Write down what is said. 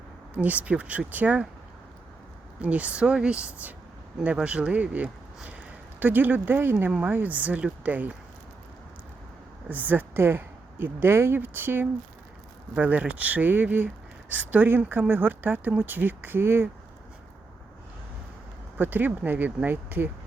Ні співчуття, ні совість неважливі. Тоді людей не мають за людей. Зате ідеї втім, велеречиві, сторінками гортатимуть віки. Потрібне віднайти.